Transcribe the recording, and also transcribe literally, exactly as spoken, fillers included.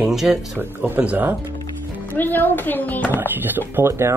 Change it so it opens up. Where's opening? Watch, you just pull it down.